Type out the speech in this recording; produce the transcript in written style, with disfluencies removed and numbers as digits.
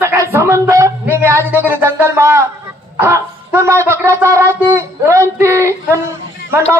काय संबंध? नाही, मी आधी देखील जंगल मा. हा. तू माय बकऱ्या चारायती. रंती. मन.